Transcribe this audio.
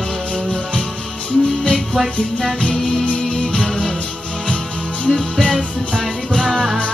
Mais quoi qu'il n'arrive, ne baisse pas les bras.